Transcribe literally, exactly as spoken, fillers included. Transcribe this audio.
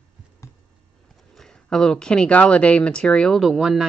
A little Kenny Golladay material to one.